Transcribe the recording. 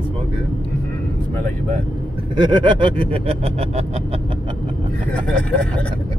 Smell good. Mm-hmm. Smell like your butt.